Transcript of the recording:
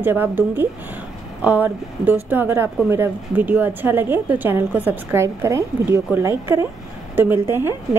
जवाब दूंगी। और दोस्तों, अगर आपको मेरा वीडियो अच्छा लगे तो चैनल को सब्सक्राइब करें, वीडियो को लाइक करें। तो मिलते हैं।